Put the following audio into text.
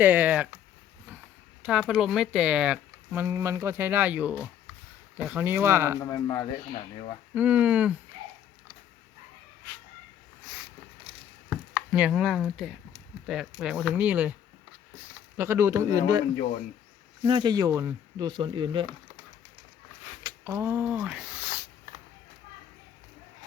แตก ถ้าพัดลมไม่แตก มันก็ใช้ได้อยู่ แต่คราวนี้ว่า มันทำไมมาเละขนาดนี้วะ เนี่ยข้างล่างมันแตกแตกแตกมาถึงนี่เลย แล้วก็ดูตรงอื่นด้วย แสดงว่ามันโยน น่าจะโยนดูส่วนอื่นด้วยอ๋อ